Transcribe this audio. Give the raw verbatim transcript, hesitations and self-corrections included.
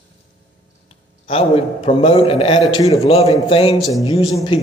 I would promote an attitude of loving things and using people.